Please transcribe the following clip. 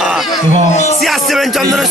এবং CR7 চন্দনের।